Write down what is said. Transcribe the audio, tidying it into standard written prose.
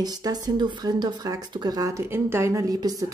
Das hinterfragst du gerade in deiner Liebessituation.